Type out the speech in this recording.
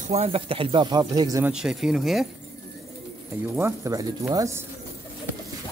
اخوان بفتح الباب هذا هيك زي ما أنتم شايفينه هيك، أيوه تبع الجواز.